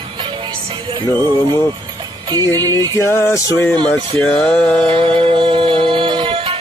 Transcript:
Μου η γλυκιά σου η ματιά.